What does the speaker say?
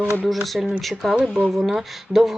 Дуже сильно чекали, бо воно довго.